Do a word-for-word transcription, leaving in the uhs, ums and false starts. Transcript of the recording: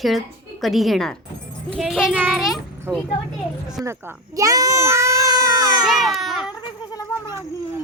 खेळ कधी घेणार? खेळणार आहे. हो, नका.